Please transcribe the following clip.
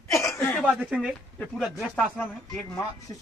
इसके बाद देखेंगे ये पूरा गृहस्थ आश्रम है, एक माँ शिष्य।